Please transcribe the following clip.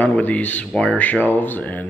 Done with these wire shelves, and